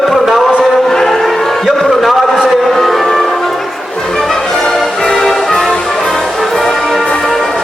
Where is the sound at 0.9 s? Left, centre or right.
Centre.